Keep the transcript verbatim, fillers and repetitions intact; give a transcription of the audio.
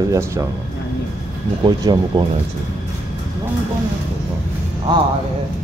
やつちゃうの。何？向こう、一番向こうのやつ。一番向こうのやつ。ああ、あれ。